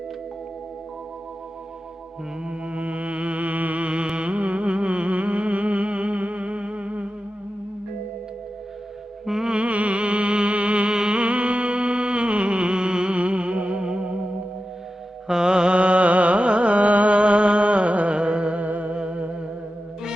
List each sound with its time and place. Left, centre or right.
2.5 s music: right
4.1 s a sound: right
9.2 s music: centre
9.6 s music: right
10.8 s music: right
13.1 s music: right
13.8 s music: right
15.3 s carnatic music: right
17.2 s music: right
18.6 s music: right
18.9 s music: right